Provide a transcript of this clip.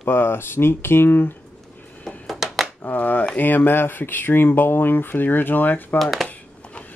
Sneak King, AMF Extreme Bowling for the original Xbox.